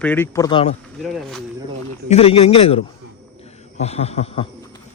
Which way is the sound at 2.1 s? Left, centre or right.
Centre.